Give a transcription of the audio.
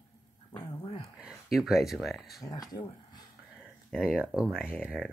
Run around. You play too much. And I still went. Yeah. Oh, my head hurt.